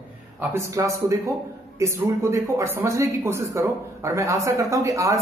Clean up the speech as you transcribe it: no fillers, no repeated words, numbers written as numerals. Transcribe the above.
आप इस क्लास को देखो, इस रूल को देखो और समझने की कोशिश करो, और मैं आशा करता हूं कि आज।